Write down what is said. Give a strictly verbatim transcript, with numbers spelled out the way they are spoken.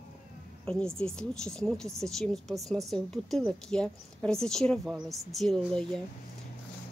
Они здесь лучше смотрятся, чем из пластмассовых бутылок. Я разочаровалась. Делала я.